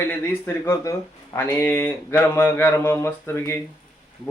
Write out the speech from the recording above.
पहिले इस्त्री करतो आणि गरम गरम मस्तपैकी.